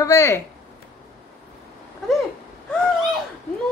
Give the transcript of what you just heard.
Eu ver. Cadê?